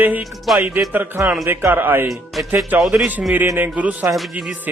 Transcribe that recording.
ہی اک بھائی دے ترکھان دے گھر آئے۔ ایتھے چودھری شمیرے نے گرو صاحب جی دی۔